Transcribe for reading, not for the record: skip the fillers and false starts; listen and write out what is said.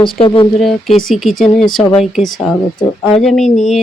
নমস্কার বন্ধুরা, কেসি কিচেনে সবাইকে স্বাগত। আজ আমি নিয়ে